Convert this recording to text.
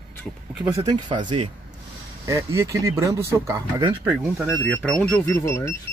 Desculpa. O que você tem que fazer é ir equilibrando o seu carro. A grande pergunta, né, Adri, é pra onde eu viro o volante?